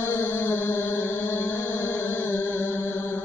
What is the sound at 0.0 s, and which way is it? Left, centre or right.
Chant, left.